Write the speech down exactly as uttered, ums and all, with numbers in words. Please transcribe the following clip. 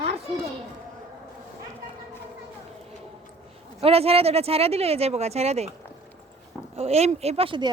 ওটা ছেড়ে দে, ওটা ছেড়ে দিলে হয়ে যাবো গা, ছেড়ে দে। ও, এই এই পাশে দিয়ে।